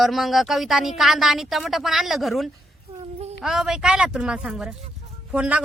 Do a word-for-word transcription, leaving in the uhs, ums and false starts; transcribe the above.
तर मग कवितानी कांदा आणि टमाटर पण आणलं घरून. अ बाई, काय लागतं मला सांग बरं? फोन लाग.